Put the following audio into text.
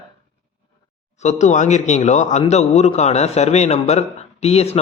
சொத்து வாங்கியிருக்கீங்களோ அந்த ஊருக்கான survey number, DS.